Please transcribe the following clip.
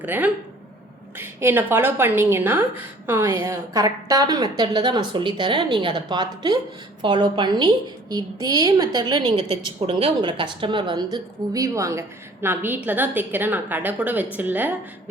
என்னை ஃபாலோ பண்ணிங்கன்னா கரெக்டான மெத்தடில் தான் நான் சொல்லித்தரேன். நீங்கள் அதை பார்த்துட்டு ஃபாலோ பண்ணி இதே மெத்தடில் நீங்கள் தைச்சி கொடுங்க. உங்களை கஸ்டமர் வந்து குவிவாங்க. நான் வீட்டில் தான் தைக்கிறேன், நான் கடை கூட வச்சில்ல.